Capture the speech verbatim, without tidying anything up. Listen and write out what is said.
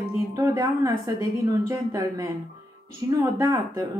Dintotdeauna să devin un gentleman și nu odată.